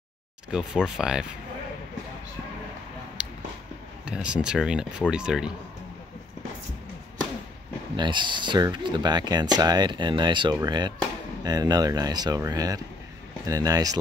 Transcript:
Go 4-5. Tennison serving at 40-30. Nice serve to the backhand side and nice overhead and another nice overhead and a nice